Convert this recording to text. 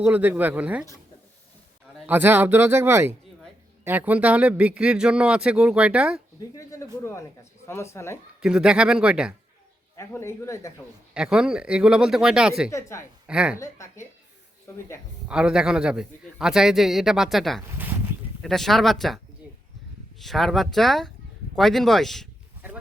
ওগুলো দেখবো এখন। হ্যাঁ, আচ্ছা আব্দুর রাজ্জাক ভাই, এখন তাহলে বিক্রির জন্য আছে গরু কয়টা? বিক্রির জন্য গরু অনেক আছে, সমস্যা নাই। কিন্তু দেখাবেন কয়টা? এখন এইগুলোই দেখাবো। এখন এগুলো বলতে কয়টা আছে? দেখতে চাই হ্যাঁ। তাহলে তাকে ছবি দেখাবো। আরো দেখানো যাবে। আচ্ছা, এই যে এটা বাচ্চাটা, এটা ষাঁড় বাচ্চা। জি। ষাঁড় বাচ্চা, কয়দিন বয়স?